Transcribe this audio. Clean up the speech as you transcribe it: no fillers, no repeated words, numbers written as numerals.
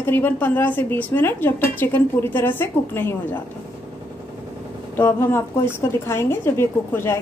तकरीबन 15 से 20 मिनट, जब तक चिकन पूरी तरह से कुक नहीं हो जाता। तो अब हम आपको इसको दिखाएंगे जब ये कुक हो जाएगा।